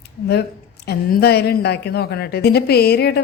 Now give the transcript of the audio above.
ഇത് എന്തായാലും ഉണ്ടാക്കി നോക്കണം കേട്ടോ. ഇതിന്റെ പേര് കേട്ട.